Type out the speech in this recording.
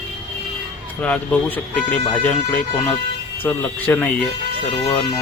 तर आज बघू शकता, इकडे भाज्यांकडे कोणाचं लक्ष नाही आहे, सर्व.